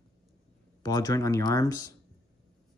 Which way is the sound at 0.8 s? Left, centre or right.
Centre.